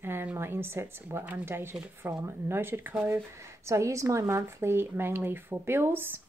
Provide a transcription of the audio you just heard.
And my inserts were undated from NotedCo. So I use my monthly mainly for bills.